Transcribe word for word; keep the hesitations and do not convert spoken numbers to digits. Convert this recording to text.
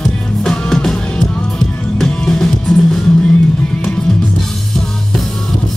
Can find all you need to believe.